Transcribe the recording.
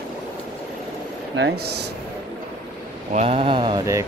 Nice. Wow, they